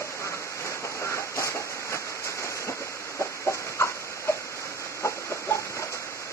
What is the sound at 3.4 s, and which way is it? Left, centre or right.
Chicken, left.